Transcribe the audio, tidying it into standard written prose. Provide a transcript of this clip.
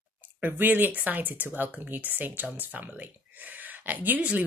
We're really excited to welcome you to St. John's family. Usually